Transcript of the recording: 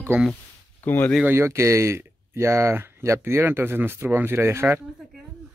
Como digo yo que ya pidieron, entonces nosotros vamos a ir a dejar. ¿Cómo está quedando?